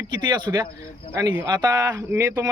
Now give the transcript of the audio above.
किती असू द्या. आणि आता मी तुम्हाला.